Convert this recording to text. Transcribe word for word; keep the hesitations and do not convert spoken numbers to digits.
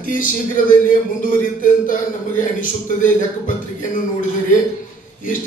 ಅತಿ ಶೀಘ್ರದಲ್ಲಿ ಮುಂದುವರಿಯುತ್ತೆ ಅಂತ ನಮಗೆ ಅನಿಸುತ್ತದೆ ಲೆಕ್ಕಪತ್ರಿಕೆಯನ್ನು ನೋಡಿದರೆ. ಇಷ್ಟು.